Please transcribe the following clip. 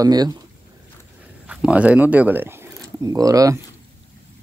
Mesmo. Mas aí não deu, galera. Agora.